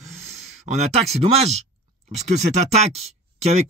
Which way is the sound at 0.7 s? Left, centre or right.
Right.